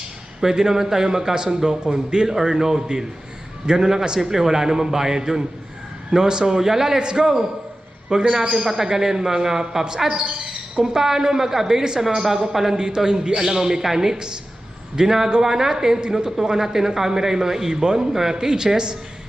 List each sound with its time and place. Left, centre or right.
0.4 s speech: centre
12.7 s speech: right